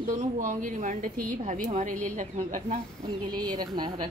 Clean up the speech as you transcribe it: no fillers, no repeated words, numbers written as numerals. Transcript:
दोनों बुआओं की डिमांड थी भाभी हमारे लिए रखना, उनके लिए ये रखना।